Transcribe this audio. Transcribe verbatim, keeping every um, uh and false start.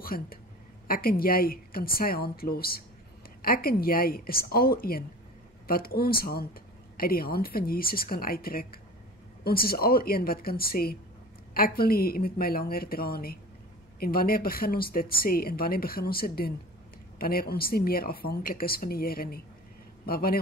Vanoggend, ek en jy kan sy hand los. Ek en jy is al een wat ons hand uit die hand van Jesus kan uitruk. Ons is al een wat kan sê, ek wil nie hê u moet my langer dra nie. En wanneer begin ons dit sê en wanneer begin ons dit doen? Wanneer ons nie meer afhanklik is van die Here nie. Maar wanneer